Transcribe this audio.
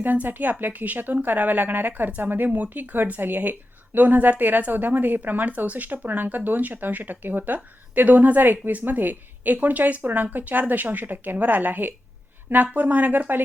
सुविधांसाठी आपल्या खिशातून कराव्या लागणाऱ्या खर्चामध्ये मोठी घट झाली आहे. 2013-14मध्ये हे प्रमाण 64.2% होतं, ते 2021मध्ये 39.4 टक्क्यांवर आलं आहे. नागपूर महानगरपालिका.